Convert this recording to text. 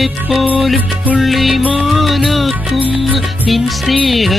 പോലും പുള്ളിമാനാക്കുന്ന നിൻ സ്നേഹ.